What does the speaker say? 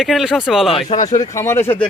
দেখে নিলে সবচেয়ে ভালো হয়। সরাসরি খামার এসে।